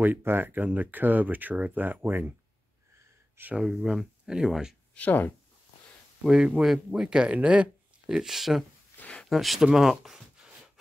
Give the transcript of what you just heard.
Sweep back and the curvature of that wing. So anyway, so we're getting there. It's that's the Mark.